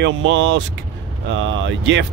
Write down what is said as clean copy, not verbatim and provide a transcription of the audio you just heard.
Musk, Jeff.